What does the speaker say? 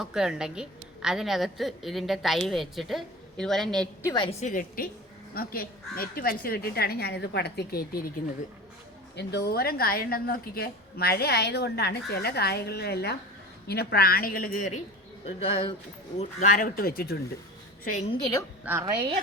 ഒക്കെ ഉണ്ടെങ്കിൽ അതിനകത്ത് ഇതിന്റെ തൈ വെച്ചിട്ട് ഇതുപോലെ നെറ്റ് വലിച്ച് കെട്ടി നോക്കിയേ, നെറ്റ് വലിച്ച് കെട്ടിയിട്ടാണ് ഞാനിത് പടത്തി കയറ്റിയിരിക്കുന്നത്. എന്തോരം കായുണ്ടെന്ന് നോക്കിക്കേ. മഴ ആയതുകൊണ്ടാണ് ചില കായകളിലെല്ലാം ഇങ്ങനെ പ്രാണികൾ കയറി ദ്വാരവിട്ട് വെച്ചിട്ടുണ്ട്. പക്ഷെ എങ്കിലും നിറയെ.